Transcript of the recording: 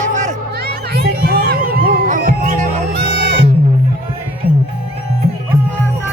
सख्या हो.